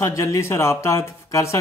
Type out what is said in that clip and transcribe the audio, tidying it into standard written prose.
जल्दी से राब्ता कर सकते।